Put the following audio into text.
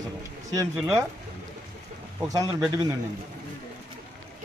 సిఎంసీలో ఒక సంవత్సరం బెడ్ మీద ఉండింది.